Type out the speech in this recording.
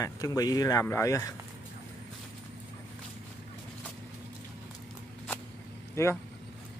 Chuẩn bị làm lại rồi. Đi không?